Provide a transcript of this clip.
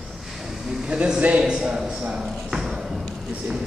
Meio que redesenha esse